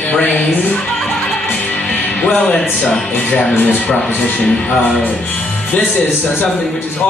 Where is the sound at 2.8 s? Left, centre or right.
Left.